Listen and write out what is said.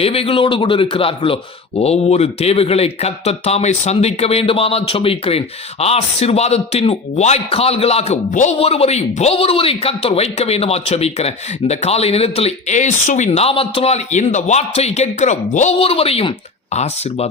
தேவைகளோடு கூட இருக்கிறார்களோ, ஒவ்வொரு தேவைகளை கர்த்தர் தாமே சந்திக்க வேண்டுமானால் ஜெபிக்கிறேன். ஆசீர்வாதத்தின் வாய்க்கால்களாக ஒவ்வொருவரை கர்த்தர் வைக்க வேண்டுமா ஜெபிக்கிறேன். இந்த காலை நேரத்தில் இயேசுவின் நாமத்தினால் இந்த வார்த்தை கேட்கிற ஒவ்வொருவரையும் ஆசீர்வாதம்.